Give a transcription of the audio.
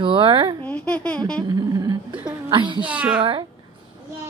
Sure? Are you sure? Yeah.